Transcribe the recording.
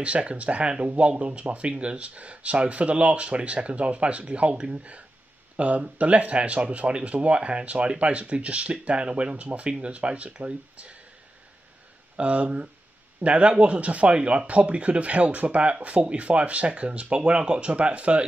Seconds, the handle rolled onto my fingers. So for the last 20 seconds, I was basically holding. The left hand side was fine, it was the right hand side. It basically just slipped down and went onto my fingers, basically. Now, that wasn't a failure. I probably could have held for about 45 seconds, but when I got to about 30